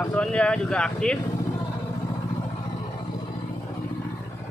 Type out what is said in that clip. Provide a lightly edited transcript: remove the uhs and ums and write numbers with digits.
Klaksonnya juga aktif.